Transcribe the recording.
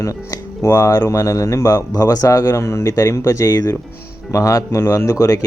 వారు మనలను భవసాగరం నుండి తరింపచేయుదురు మహాత్ములు. అందుకొరకే.